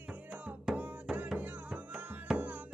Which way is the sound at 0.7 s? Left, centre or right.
Centre.